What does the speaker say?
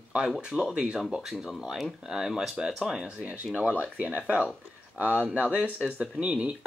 I watch a lot of these unboxings online in my spare time. As you know, I like the NFL. Now this is the Panini.